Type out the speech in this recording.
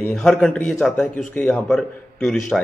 हर country ये चाहता है कि उसके यहाँ पर टूरिस्ट आए।